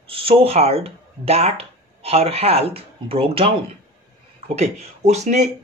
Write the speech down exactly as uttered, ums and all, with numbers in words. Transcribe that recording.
So hard that her health broke down. Okay, उसने।